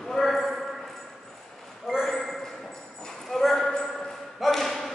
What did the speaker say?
Over. Over. Over. Bobby.